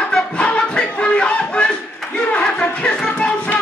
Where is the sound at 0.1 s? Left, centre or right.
Centre.